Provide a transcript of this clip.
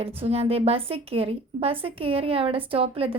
ഞാൻ ദേ ബസ്സിൽ കയറി അവിടെ സ്റ്റോപ്പിലെത്തി.